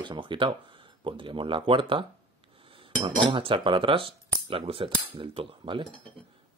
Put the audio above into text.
Los hemos quitado. Pondríamos la cuarta. Bueno, vamos a echar para atrás la cruceta del todo, ¿vale?